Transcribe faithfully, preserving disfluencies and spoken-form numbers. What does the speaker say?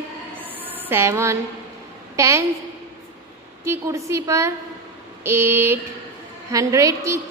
Seven, ten की कुर्सी पर एट, हंड्रेड की।